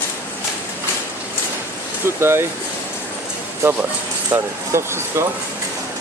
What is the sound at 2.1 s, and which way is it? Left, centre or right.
Speech, right.